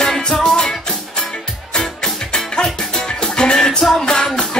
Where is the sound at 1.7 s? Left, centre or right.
Left.